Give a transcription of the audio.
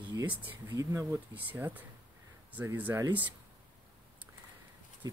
Есть, видно, вот висят, завязались.